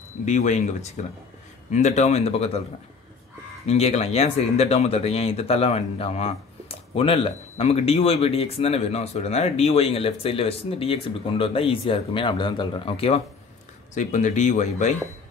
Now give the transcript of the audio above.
Dy இங்கே வச்சுக்கிறேன். இந்த டேர்ம் இந்த பக்கம் தள்ளுறேன். நீங்கள் கேட்கலாம், ஏன் சார் இந்த டேர்மை தள்ளுறீங்க, ஏன் இதை தள்ள வேண்டாமா? ஒன்றும் இல்லை, நமக்கு dy by dx தானே வேணும். ஸோ அதனால டிஒய் இங்கே லெஃப்ட் சைடில் வச்சு இந்த டிஎக்ஸ் இப்படி கொண்டு வந்தால் ஈஸியாக இருக்குமே, அப்படி தான் தள்ளுறேன். ஓகேவா? ஸோ இப்போ இந்த டிஒய் பை